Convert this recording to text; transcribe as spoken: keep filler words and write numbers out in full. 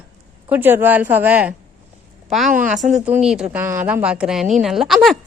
கூட்டிட்டு வருவா அல்ஃபாவை. பாவம் அசந்து தூங்கிட்டு இருக்கான், அதான் பார்க்குறேன். நீ நல்லா ஆமா.